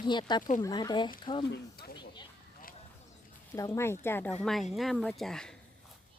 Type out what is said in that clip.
เฮียตาพุ่มมาแดคอม ดอกไม้จ้าดอกไม้งามบ่จ้า